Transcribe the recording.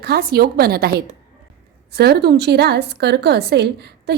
खास योग बनत आहेत. जर तुमची रास कर्क असेल तर.